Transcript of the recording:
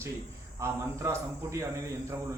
ఆ మంత్ర సంపుటి అనేది యంత్రములు.